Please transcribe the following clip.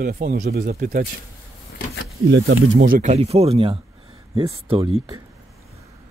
Telefonu, żeby zapytać, ile ta być może Kalifornia. Jest stolik.